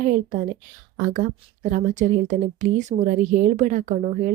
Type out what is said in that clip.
ಹೇಳ್ತಾನೆ. ಆಗ ರಾಮಾಚಾರಿ ಹೇಳ್ತಾನೆ, ಪ್ಲೀಸ್ ಮುರಾರಿ, ಹೇಳಬೇಡ ಕಣೋ.